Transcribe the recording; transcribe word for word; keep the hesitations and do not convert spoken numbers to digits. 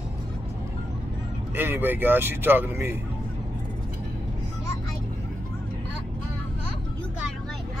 Anyway, guys, she's talking to me. Yeah, I, uh, uh-huh. You got it right.